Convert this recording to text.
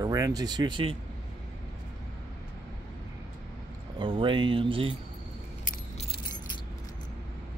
Ramsey Sushi. Ramsey.